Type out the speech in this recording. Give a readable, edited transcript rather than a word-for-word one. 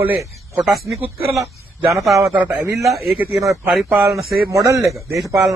කොටස් නිකුත් කරලා ජනතාව අතරට ඇවිල්ලා ඒකේ තියෙන ඔය පරිපාලන මොඩල් එක, දේශපාලන.